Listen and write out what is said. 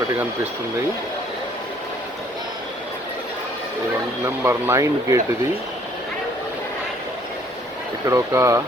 ఒకటి కనిపిస్తుంది. Number 9 gate ఇది. ఇక్కడ ఒక